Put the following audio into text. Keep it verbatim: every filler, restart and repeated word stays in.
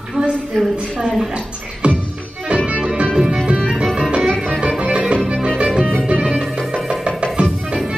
بص واتفرج.